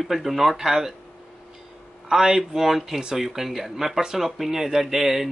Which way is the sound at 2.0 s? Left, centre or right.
Centre.